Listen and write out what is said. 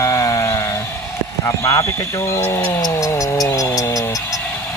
ขับหมาปิกาจู